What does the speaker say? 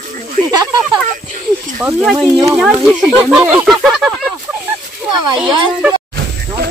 Có cái mà nhỏ mà nó chỉ.